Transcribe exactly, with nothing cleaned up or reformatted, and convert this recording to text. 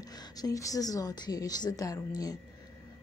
اصلا یه چیز ذاتیه، یه چیز درونیه.